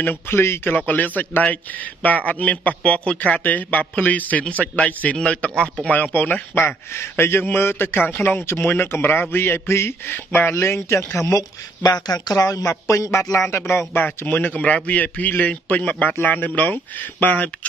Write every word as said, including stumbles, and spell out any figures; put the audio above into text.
នឹងភ្លីក្លុកកលៀសាច់ដែក បាទ អត់មានប៉ះពាល់ខូចខាតទេ បាទ ភ្លីស៊ីនសាច់ដែកស៊ីននៅទាំងអស់ពុកម៉ែបងប្អូនណា។ បាទ ហើយយើងមើលទៅខាងក្នុងជាមួយនឹងកាមេរ៉ា V I P បាទ លេងទាំងខាងមុខ បាទ ខាងក្រោយមកពេញបាតឡានតែម្ដង។ បាទ ជាមួយនឹងកាមេរ៉ា V I P លេងពេញមកបាតឡានតែម្ដង។ បាទ ហើយ។